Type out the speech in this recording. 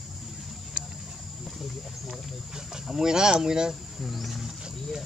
អាមួយណាអាមួយណា។